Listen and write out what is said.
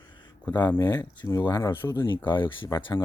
그 다음에 지금 요거 하나를 쏟으니까 역시 마찬가지.